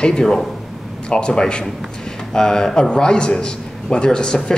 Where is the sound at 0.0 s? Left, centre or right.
Centre.